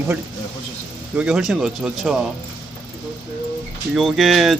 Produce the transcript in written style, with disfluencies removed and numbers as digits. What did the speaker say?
네, 훨씬 요게 훨씬 더 좋죠. 요게.